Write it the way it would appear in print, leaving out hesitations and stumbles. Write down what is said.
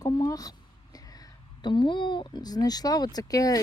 Комах. Тому знайшла отаке.